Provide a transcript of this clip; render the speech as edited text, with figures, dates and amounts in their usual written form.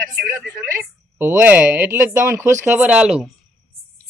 શિવરાત્રી છે ને? ઓવે, એટલે જ તમને ખુશ ખબર આલું.